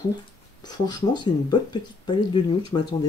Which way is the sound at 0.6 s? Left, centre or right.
Centre.